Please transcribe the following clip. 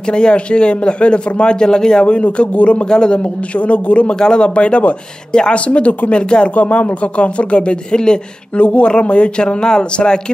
Ayaa sheegaya Madaxweyne Farmaajo laga yaabo inuu ka guuro magaalada Muqdisho una guuro magaalada Baydhabo ee caasimada ku meel gaarku maamulka Koonfur Galbeed, xilli lagu waramayo jenaraal saraakiil.